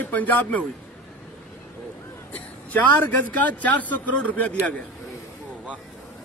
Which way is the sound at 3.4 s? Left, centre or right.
Left.